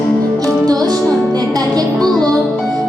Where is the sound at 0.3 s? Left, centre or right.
Right.